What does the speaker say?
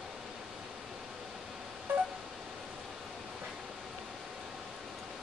(no speech)